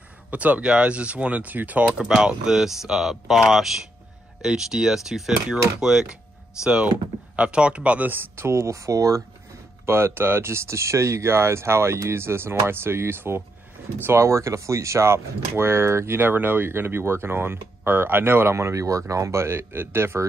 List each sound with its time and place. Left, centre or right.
0.3 s speech: right
1.9 s speech: centre
8.1 s speech: right
9.8 s speech: right